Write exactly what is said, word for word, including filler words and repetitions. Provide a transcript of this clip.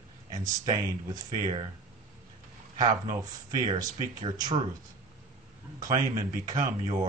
and stained with fear. Have no fear, speak your truth. Claim and become your.